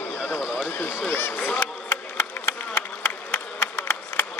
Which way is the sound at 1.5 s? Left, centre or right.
Left.